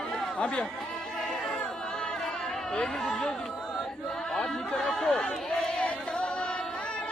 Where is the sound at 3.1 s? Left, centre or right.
Centre.